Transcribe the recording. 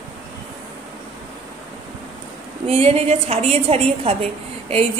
নিজে নিজে ছাড়িয়ে ছাড়িয়ে খাবে। এই যে।